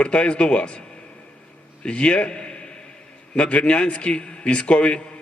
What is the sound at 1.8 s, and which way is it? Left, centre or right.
A man's voice, left.